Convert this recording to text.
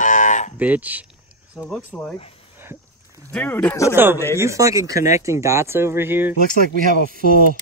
Bitch. So it looks like... Dude! What the, you fucking connecting dots over here? Looks like we have a full...